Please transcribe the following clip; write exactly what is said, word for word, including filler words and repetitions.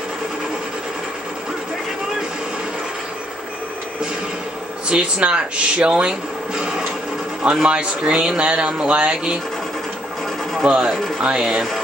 See, it's not showing on my screen that I'm laggy, but I am.